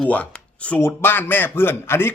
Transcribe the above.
ว สูตรบ้านแม่เพื่อน อันนี้